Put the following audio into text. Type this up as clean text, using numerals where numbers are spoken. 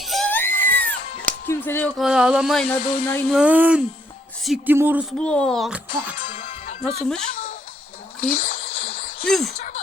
Kimse de yok, ağlamayın, hadi oynayın lan. Siktim orospular. Nasılmış? Kim? Üf.